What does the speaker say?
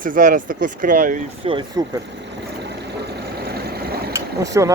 Зараз тако з краю і все, і супер. Ну все.